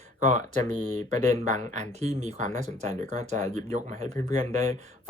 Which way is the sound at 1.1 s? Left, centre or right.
Right.